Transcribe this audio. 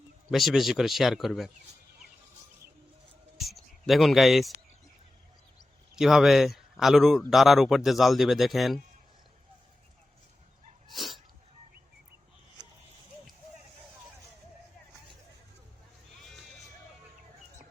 বেশি বেশি করে শেয়ার করবেন। দেখুন গাইস, কিভাবে আলুর ডাঁড়ার উপর দিয়ে জাল দিবে দেখেন।